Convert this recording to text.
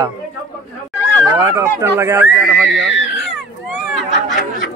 बाबा के अपटन लगायल जा रहल यऽ।